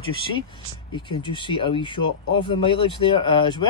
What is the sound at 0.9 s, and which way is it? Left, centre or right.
Speech, centre.